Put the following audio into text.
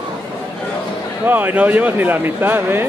Ay, no llevas ni la mitad, ¿eh?